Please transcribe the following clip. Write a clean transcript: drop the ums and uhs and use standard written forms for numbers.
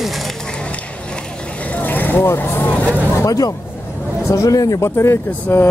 Вот. Пойдем. К сожалению, батарейка.